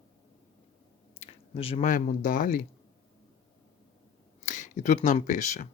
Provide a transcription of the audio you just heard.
Нажимаємо далі. І тут нам пише.